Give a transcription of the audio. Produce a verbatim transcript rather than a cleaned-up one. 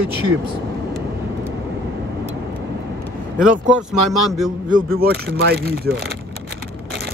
Chips. And of course my mom will, will be watching my video.